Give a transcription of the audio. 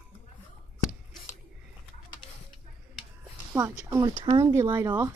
Watch, I'm going to turn the light off.